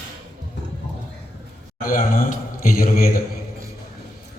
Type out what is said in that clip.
ആണ് യജുർവേദം.